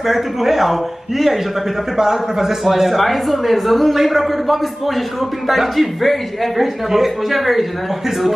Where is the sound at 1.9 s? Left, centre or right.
Centre.